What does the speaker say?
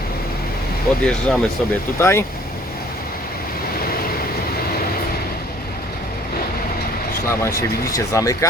Podjeżdżamy sobie tutaj. Szlaban się, widzicie, zamyka.